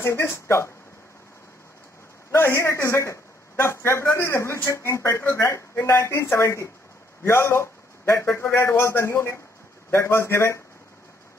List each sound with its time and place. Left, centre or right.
0.0 s a man's voice: left
2.3 s a man's voice: left